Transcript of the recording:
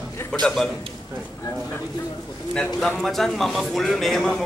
පොඩ්ඩක් බලමු. නැත්තම් මචං මම ෆුල් මෙහෙම.